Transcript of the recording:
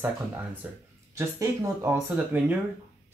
Second answer. Just take note also that when you're